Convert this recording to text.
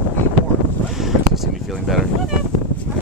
You seem to be feeling better.